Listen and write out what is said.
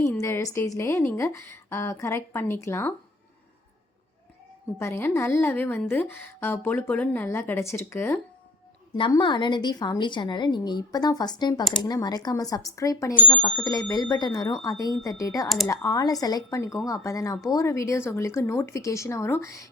இந்த ஸ்டேஜ்லேயே நீங்கள் கரெக்ட் பண்ணிக்கலாம். பாருங்கள், நல்லாவே வந்து பொழு பொழுன்னு நல்லா கிடச்சிருக்கு. நம்ம அனநிதி ஃபேமிலி சேனலை நீங்கள் இப்போ தான் ஃபஸ்ட் டைம் பார்க்குறீங்கன்னா மறக்காமல் சப்ஸ்கிரைப் பண்ணியிருங்க. பக்கத்தில் பெல் பட்டன் வரும், அதையும் தட்டிட்டு அதில் ஆளை செலக்ட் பண்ணிக்கோங்க. அப்போ தான் நான் போகிற வீடியோஸ் உங்களுக்கு நோட்டிஃபிகேஷனாக வரும்.